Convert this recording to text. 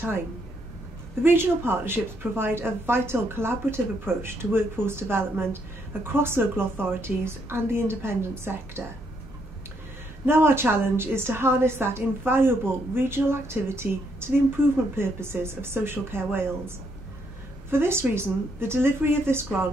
Time. The regional partnerships provide a vital collaborative approach to workforce development across local authorities and the independent sector. Now our challenge is to harness that invaluable regional activity to the improvement purposes of Social Care Wales. For this reason, the delivery of this grant